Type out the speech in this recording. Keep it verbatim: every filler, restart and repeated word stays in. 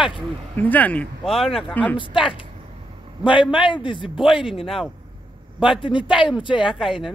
Ni chani? Waona ka, I'm stuck. My mind is boiling now. But ni time che yakaina.